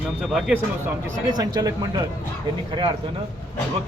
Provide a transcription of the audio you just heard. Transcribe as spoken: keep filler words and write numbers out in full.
आमचं भाग्य समजतो, आमचे सगळे संचालक मंडळ यांनी खऱ्या अर्थानं.